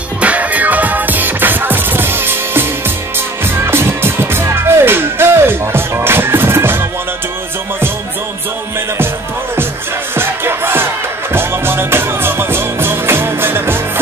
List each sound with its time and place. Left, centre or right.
0.2 s music: centre
3.6 s music: right
10.1 s music: right